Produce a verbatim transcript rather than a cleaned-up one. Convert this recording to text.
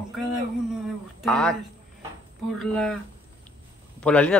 Con cada uno de ustedes Ah. por la Por la linda.